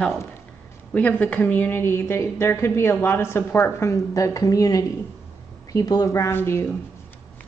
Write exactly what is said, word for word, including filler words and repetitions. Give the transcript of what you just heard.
Help. We have the community. There, there could be a lot of support from the community, people around you.